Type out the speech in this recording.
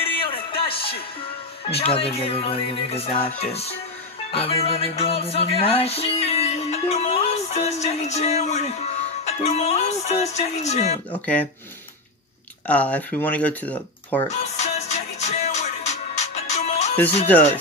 Okay. If we want to go to the part, this is the